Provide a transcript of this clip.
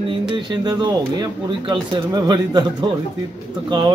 नींदें शींदें तो हो गई हैं पूरी, कल सिर में बड़ी दर्द हो रही थी, थकावट।